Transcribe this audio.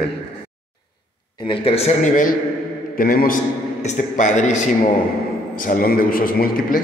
En el tercer nivel tenemos este padrísimo salón de usos múltiples.